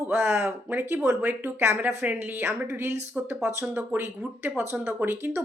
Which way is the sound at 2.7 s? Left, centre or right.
Right.